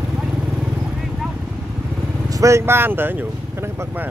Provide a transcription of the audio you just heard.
ឆ្វេងបានតើញូខាងនេះបើកបាន។